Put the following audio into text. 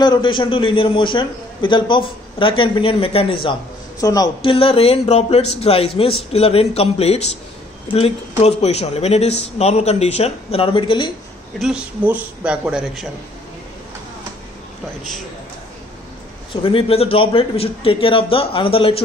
Rotation to linear motion with help of rack and pinion mechanism. So now till the rain droplets dries, means till the rain completes, it will be closed position only. When it is normal condition, then automatically it will move backward direction. Right. So when we place the droplet, we should take care of the another light.